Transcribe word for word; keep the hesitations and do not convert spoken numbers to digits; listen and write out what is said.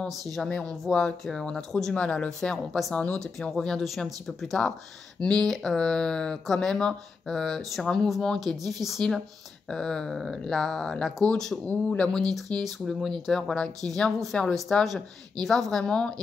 Si jamais on voit qu'on a trop du mal à le faire, on passe à un autre et puis on revient dessus un petit peu plus tard. Mais euh, quand même, euh, sur un mouvement qui est difficile, euh, la, la coach ou la monitrice ou le moniteur, voilà, qui vient vous faire le stage, il va vraiment